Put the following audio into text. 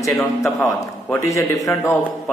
વચ્ચેનો તફાવત. What is the difference of?